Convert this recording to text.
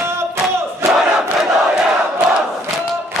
عباس، جانم فدای عباس.